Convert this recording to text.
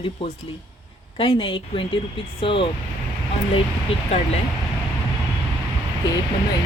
पोचली. काही नाही, एक 20 रुपीजचं ऑनलाईन तिकीट काढलं आहे. गेटमधनं.